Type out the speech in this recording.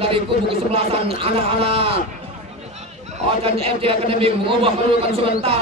Dari kubu kesebelasan anak-anak Ocan FC Academy mengubah kedudukan sementara.